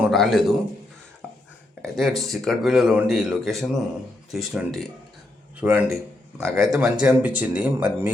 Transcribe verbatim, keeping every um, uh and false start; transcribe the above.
రాలేదు. అయితే చిక్కడపల్లిలో ఉండి ఈ లొకేషన్ తీసినండి. చూడండి, నాకైతే మంచిగా అనిపించింది. మరి మీ.